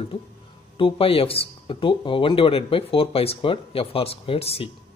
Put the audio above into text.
To 2 pi f 2 1 divided by 4 pi squared F r squared c.